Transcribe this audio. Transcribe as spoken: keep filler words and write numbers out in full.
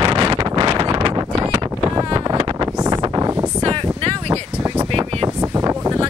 Day packs. So now we get to experience what the